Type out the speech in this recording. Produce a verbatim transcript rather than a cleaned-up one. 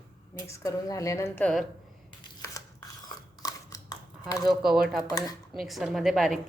Mix करून झाल्यानंतर हा जो कवट आपण मिक्सरमध्ये बारीक.